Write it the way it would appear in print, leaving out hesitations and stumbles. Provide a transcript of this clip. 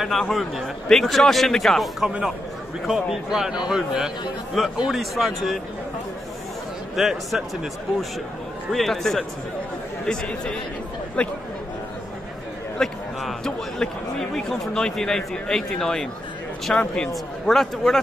At home, yeah. Big Josh in the gaff. Coming up. We can't beat Brighton at home, yeah. Look, all these fans here, they're accepting this bullshit. We ain't accepting it. Like we come from 1989 champions. We're at